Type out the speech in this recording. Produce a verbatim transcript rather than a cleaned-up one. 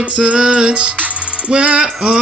Touch. Where are